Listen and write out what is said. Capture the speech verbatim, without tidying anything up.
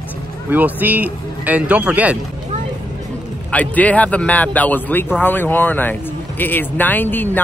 We will see, and don't forget, I did have the map that was leaked for Halloween Horror Nights. It is ninety-nine.